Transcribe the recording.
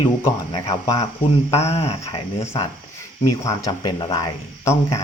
รู้ก่อนนะครับว่าคุณป้าขายเนื้อสัตว์มีความจำเป็นอะไรต้องการ